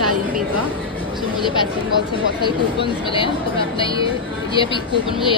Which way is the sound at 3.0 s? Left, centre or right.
Centre.